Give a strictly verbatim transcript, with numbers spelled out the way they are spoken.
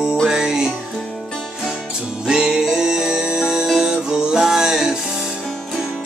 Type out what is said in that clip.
Way to live a life.